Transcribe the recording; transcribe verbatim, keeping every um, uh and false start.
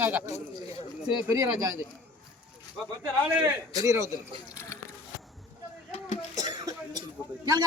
சரி, பெரிய ராஜா இது. பெரிய ராவுத்தர்.